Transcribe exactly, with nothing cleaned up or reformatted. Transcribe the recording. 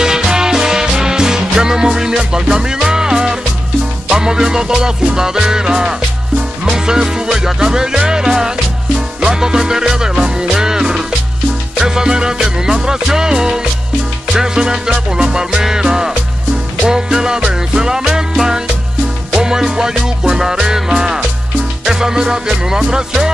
Tiene un movimiento al caminar, va moviendo toda su cadera, luce su bella cabellera, la coquetería de la mujer. Esa negra tiene una atracción que se ventea con la palmera, porque la ven se lamentan como el guayuco en la arena. Esa negra tiene una atracción.